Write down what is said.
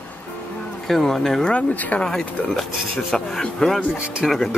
ケンはね、裏口から入ったんだってさ、裏口っていうのが。